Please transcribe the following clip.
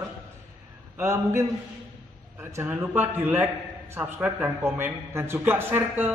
Mungkin jangan lupa di like, subscribe, dan komen, dan juga share ke